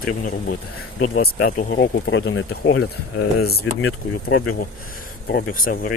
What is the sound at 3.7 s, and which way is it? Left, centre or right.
Speech, left.